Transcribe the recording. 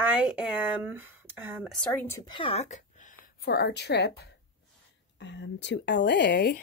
I am starting to pack for our trip to LA.